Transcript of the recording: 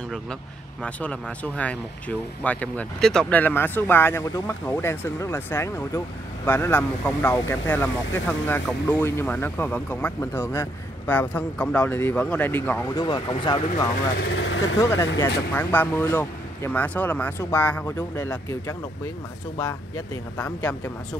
Rừng lắm. Mã số là mã số 2, 1.300.000. Tiếp tục đây là mã số 3 nha cô chú, mắt ngủ đang sưng rất là sáng nè cô chú. Và nó là một cọng đầu kèm theo là một cái thân cọng đuôi, nhưng mà nó có vẫn còn mắt bình thường ha. Và thân cọng đầu này thì vẫn còn đang đi ngọn cô chú, và cọng sau đứng ngọn rồi. Kích thước ở đang dài tầm khoảng 30 luôn. Và mã số là mã số 3 ha cô chú. Đây là kiều trắng đột biến mã số 3, giá tiền là 800 cho mã số.